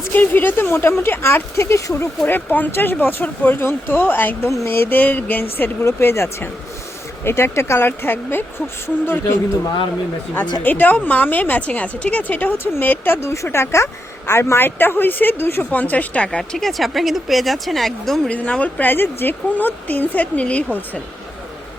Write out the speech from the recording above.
আজকের ভিডিওতে মোটামুটি 8 থেকে শুরু করে 50 বছর পর্যন্ত একদম মেয়েদের গেঞ্জি সেটগুলো পেয়ে যাচ্ছেন। এটা একটা কালার থাকবে, খুব সুন্দর কিন্তু। আচ্ছা, এটাও মা মেয়ে ম্যাচিং আছে, ঠিক আছে। এটা হচ্ছে মেয়েরটা 200 টাকা আর মায়েরটা হয়েছে 250 টাকা, ঠিক আছে। আপনারা কিন্তু পেয়ে যাচ্ছেন একদম রিজনেবল প্রাইসে, যে কোনো 3 সেট নিলেই হোলসেল।